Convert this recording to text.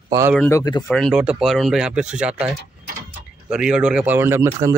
Power window की, तो front door तो पावर विंडो यहाँ पे स्विच आता है, रियर डोर का पावर विंडो अपने इसके अंदर।